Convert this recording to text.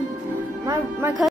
My cousin.